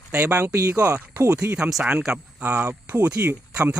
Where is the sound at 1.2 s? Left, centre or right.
Centre.